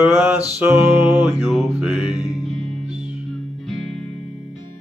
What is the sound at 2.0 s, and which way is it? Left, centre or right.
Music, centre.